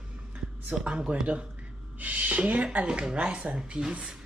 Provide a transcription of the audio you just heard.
So I'm going to share a little rice and peas.